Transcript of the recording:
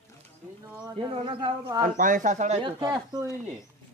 એનો નથી આવતો. અને પૈસા સડાય તું. દેખેસ તું એલી.